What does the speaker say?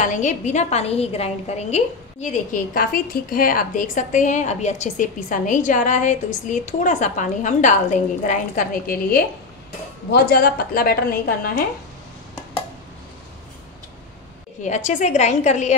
डालेंगे, बिना पानी ही ग्राइंड करेंगे। ये देखिए काफ़ी थिक है, आप देख सकते हैं। अभी अच्छे से पीसा नहीं जा रहा है तो इसलिए थोड़ा सा पानी हम डाल देंगे ग्राइंड करने के लिए। बहुत ज़्यादा पतला बैटर नहीं करना है। देखिए अच्छे से ग्राइंड कर लिया।